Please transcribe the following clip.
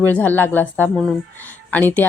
वेळ झाला लागला असता म्हणून. आणि ते.